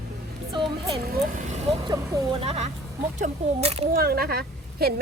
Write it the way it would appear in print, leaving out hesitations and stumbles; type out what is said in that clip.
ซูมเห็นมุกชมพูนะคะ มุกชมพูมุกม่วงนะคะ เห็น